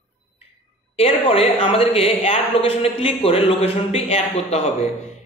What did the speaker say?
এরপরে আমাদেরকে অ্যাড লোকেশনে ক্লিক করে লোকেশনটি অ্যাড করতে হবে।